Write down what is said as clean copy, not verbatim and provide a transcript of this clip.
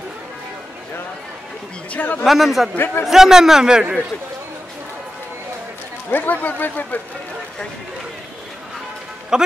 Ma'am ma'am sir, sir ma'am ma'am wait wait wait wait wait wait wait wait. Kapil.